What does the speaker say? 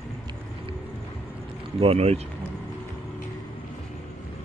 Boa noite.